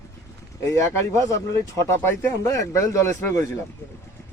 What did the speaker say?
এই এক আড়ি ভাস আপনার এই 6টা পাইতে আমরা এক ব্যারেল জল স্প্রে করেছিলাম।